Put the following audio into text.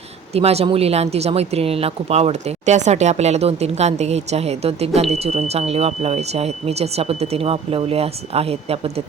ती माझ्या मुलीला आणि तिच्या मैत्रिणींना खूप आवडते. त्यासाठी आपल्याला 2-3 कांदे घ्यायचे आहेत. 2-3 कांदे चिरून चांगले वाफलवायचे आहेत. मी जशा पद्धतीने वाफलवले आहेत त्या पद्धतीने.